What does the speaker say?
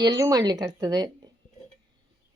ಮಾಡಲಿಕ್ಕಾಗ್ತದೆ.